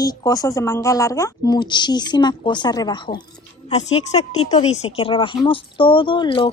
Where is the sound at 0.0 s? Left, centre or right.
Centre.